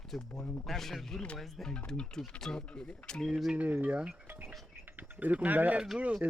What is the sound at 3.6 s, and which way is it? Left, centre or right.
Speech, right.